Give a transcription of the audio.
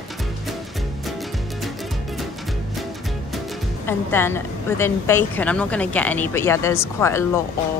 And then within bacon, I'm not going to get any, but yeah, there's quite a lot of